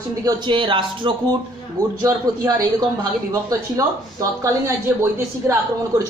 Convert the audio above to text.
দিকে হচ্ছে রাষ্ট্রকূট, গুর্জর প্রতিহার, এইরকম ভাগে বিভক্ত ছিল। তৎকালীন যে বৈদেশিকরা আক্রমণ করেছিল।